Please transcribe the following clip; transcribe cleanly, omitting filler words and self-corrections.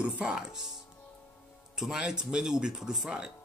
Purifies. Tonight, many will be purified.